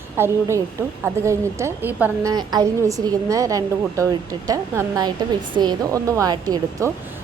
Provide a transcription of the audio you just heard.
അരിയൂടെ ഇട്ടു. അത് കഴിഞ്ഞിട്ട് ഈ പറഞ്ഞ അരിഞ്ഞു വെച്ചിരിക്കുന്ന രണ്ട് കൂട്ടവും ഇട്ടിട്ട് നന്നായിട്ട് മിക്സ് ചെയ്ത് ഒന്ന് വാട്ടിയെടുത്തു.